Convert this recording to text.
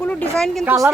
Design কিন্তু।